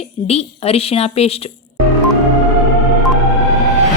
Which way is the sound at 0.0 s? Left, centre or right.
Left.